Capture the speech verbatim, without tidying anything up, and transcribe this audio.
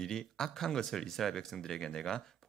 일이 악한 것을 이스라엘 백성들에게 내가.